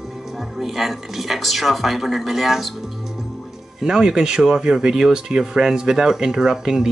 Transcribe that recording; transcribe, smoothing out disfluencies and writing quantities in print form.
Battery and the extra 500 milliamps. Now you can show off your videos to your friends without interrupting the